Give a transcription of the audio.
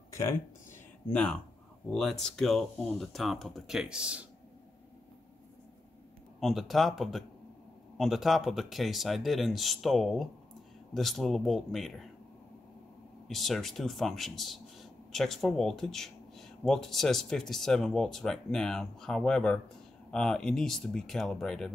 Okay, now let's go on the top of the case. On the top of the case, I did install this little voltmeter. It serves two functions. Checks for voltage. Voltage says 57 volts right now. However, it needs to be calibrated.